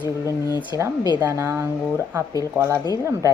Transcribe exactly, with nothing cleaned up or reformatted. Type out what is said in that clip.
যেগুলো নিয়েছিলাম, বেদানা, আঙ্গুর, আপেল, কলা দিয়ে দিলাম।